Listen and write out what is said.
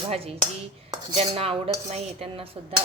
भाजी जी ज्यांना आवडत नाही त्यांनासुद्धा.